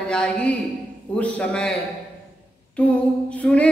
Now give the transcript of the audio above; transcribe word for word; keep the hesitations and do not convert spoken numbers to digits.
जाएगी, उस समय तू सुने।